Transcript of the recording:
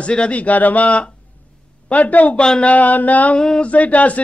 cetasikā dhammā paṭuppannānaṃ cittacetasikānaṃ